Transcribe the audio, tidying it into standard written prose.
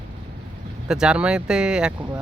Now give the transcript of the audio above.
তো জার্মানিতে এক।